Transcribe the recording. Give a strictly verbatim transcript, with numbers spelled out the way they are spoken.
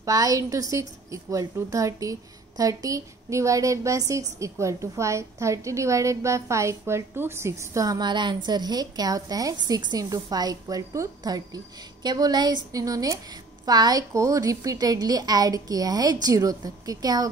Five into six equal to thirty, thirty divided by six equal to five, thirty divided by five equal to six. तो हमारा answer है क्या होता है six into five equal to thirty. क्या बोला है इन्होंने, फाइव को रिपीटेडली ऐड किया है जीरो तक कि क्या होगा।